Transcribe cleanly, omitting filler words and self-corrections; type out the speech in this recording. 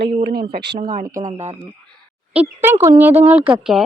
Urine ഇൻഫെക്ഷനും കാണിക്കുന്നുണ്ടായിരുന്നു. ഇത്രയും കുഞ്ഞിതുങ്ങൾക്കൊക്കെ.